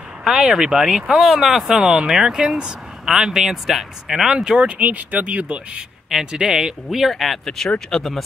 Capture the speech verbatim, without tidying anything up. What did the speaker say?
Hi, everybody. Hello, my fellow Americans. I'm Vance Dykes. And I'm George H W. Bush. And today we are at the Church of the